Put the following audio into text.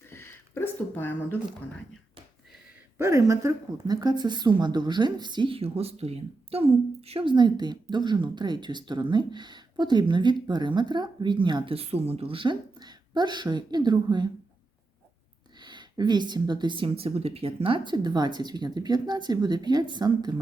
Приступаємо до виконання. Периметр кутника – це сума довжин всіх його сторін. Тому, щоб знайти довжину третьої сторони, потрібно від периметра відняти суму довжин першої і другої. 8 додати 7 – це буде 15, 20 відняти 15 буде 5 см.